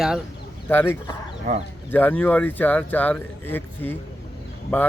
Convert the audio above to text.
તારીખ જાન્યુઆરી 4, 4/1થી 12.